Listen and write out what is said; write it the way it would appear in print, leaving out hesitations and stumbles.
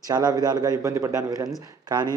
చాలా విధాలుగా ఇబ్బంది పడ్డాను ఫ్రెండ్స్. కానీ.